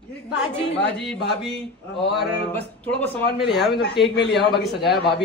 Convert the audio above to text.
बाजी, भाभी और बस थोड़ा बहुत सामान मैं ले आया हूँ, तो केक में ले आया हूँ, बाकी सजाया भाभी।